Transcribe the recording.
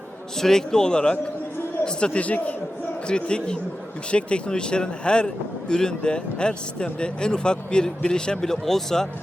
Sürekli olarak stratejik, kritik, yüksek teknoloji içeren her üründe, her sistemde en ufak bir bileşen bile olsa.